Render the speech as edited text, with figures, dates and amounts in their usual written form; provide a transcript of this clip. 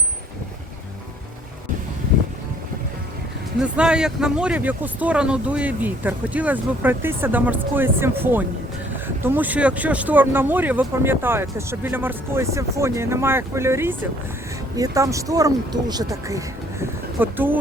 Не знаю, як на морі, в яку сторону дує вітер. Хотілося б пройтися до морської симфонії. Тому що якщо шторм на морі, ви пам'ятаєте, що біля морської симфонії немає хвильорізів, і там шторм дуже такий потужний.